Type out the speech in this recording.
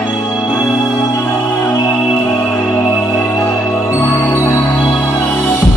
(no speech)